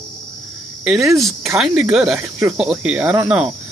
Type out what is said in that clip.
It is kind of good, actually. I don't know.